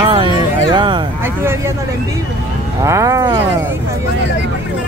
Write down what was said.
Ah, allá. Ahí estuve viéndolo en vivo. Ah.